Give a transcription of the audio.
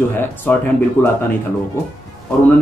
जो है short hand बिल्कुल आता नहीं था लोगों को, और उन्होंने।